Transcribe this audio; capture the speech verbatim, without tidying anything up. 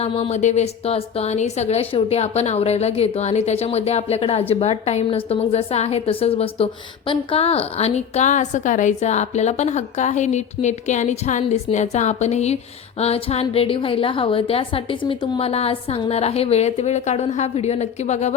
कामामध्ये व्यस्त असतो आणि सगळ्यात शेवटी आपण आवरायला घेतो आणि त्याच्यामध्ये आपल्याकडे अजिबात टाईम नसतो. मग जसं आहे तसंच बसतो. पण का आणि का असं करायचं? आपल्याला पण हक्क आहे नीटनेटके आणि छान दिसण्याचा. आपणही छान रेडी व्हायला हवं. त्यासाठीच मी तुम्हाला आज सांगणार आहे. वेळेत वेळ काढून हा व्हिडिओ नक्की बघा.